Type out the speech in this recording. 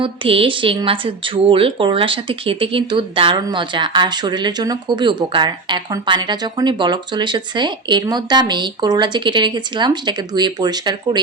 মধ্যে শিং মাছের ঝোল করলার সাথে খেতে কিন্তু দারুণ মজা আর শরীরের জন্য খুবই উপকার। এখন পানিটা যখনই বলক চলে এসেছে, এর মধ্যে আমি করলা যে কেটে রেখেছিলাম সেটাকে ধুয়ে পরিষ্কার করে।